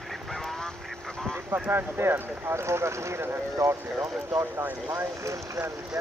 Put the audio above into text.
Filippa Fernsten, Arboga Sweden has started. On the start line, Maj Nielsen.